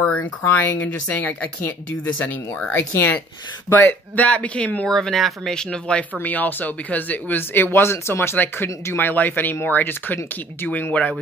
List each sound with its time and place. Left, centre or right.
0.0 s a sound: left
0.4 s speech: left
2.7 s speech: left
3.7 s speech: left
4.2 s speech: left
4.8 s speech: centre
6.1 s speech: left
8.9 s speech: left
10.7 s speech: left